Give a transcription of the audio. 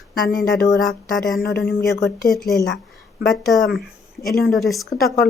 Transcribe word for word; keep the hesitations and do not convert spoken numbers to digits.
ನನ್ನಿಂದ ದೂರ ಆಗ್ತಾರೆ ಅನ್ನೋದು ನಿಮಗೆ ಗೊತ್ತಿರಲಿಲ್ಲ. ಬಟ್ ಇಲ್ಲಿ ಒಂದು ರಿಸ್ಕ್ ತಗೊಳ್.